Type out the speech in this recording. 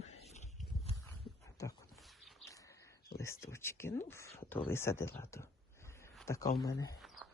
Так от. Листочки. Ну, то висадила, то така в мене.